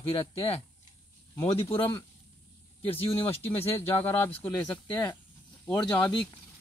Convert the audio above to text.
रहते हैं। मोदीपुरम कृषि यूनिवर्सिटी में से जाकर आप इसको ले सकते हैं। और जहाँ भी।